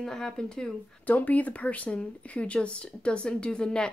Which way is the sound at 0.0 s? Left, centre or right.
Centre.